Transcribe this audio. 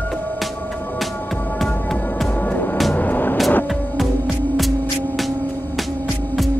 (no speech)